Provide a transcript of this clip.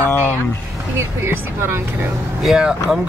You need to put your seatbelt on, kiddo. Yeah, I'm